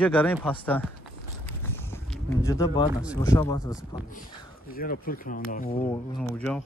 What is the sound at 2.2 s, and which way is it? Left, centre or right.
Speech, centre.